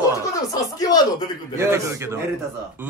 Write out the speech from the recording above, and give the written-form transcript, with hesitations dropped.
こでもサスケワード出てくるんだよ。出てくるけど。ネルタぞ。